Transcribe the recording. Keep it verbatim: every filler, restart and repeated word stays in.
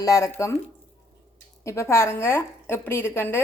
நல்லா இருக்கும். இப்போ பாருங்கள் எப்படி இருக்குண்டு.